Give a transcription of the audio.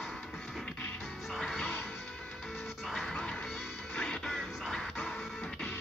Sonic Boom! Sonic Boom! Hyper Sonic Boom!